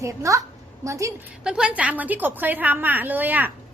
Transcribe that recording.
เห็ดเนาะเหมือนที่เพื่อนๆจ๋าเหมือนที่กบเคยทำอ่ะเลยอ่ะ